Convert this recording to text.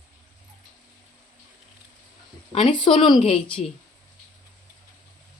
आणि सोलून घ्यायची.